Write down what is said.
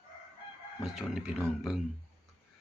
มาชนให้พี่น้องเบิ่ง